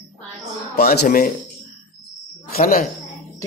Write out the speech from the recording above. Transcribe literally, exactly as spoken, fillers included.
पांच हमें खाना है।